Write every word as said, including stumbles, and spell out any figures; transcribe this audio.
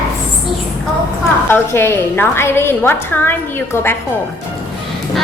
Six o'clock. Okay น้องไอรีน What time do you go back home?